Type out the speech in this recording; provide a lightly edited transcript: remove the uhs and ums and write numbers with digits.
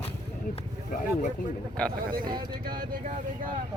প্রায় ওরকম। কাছাকাছি।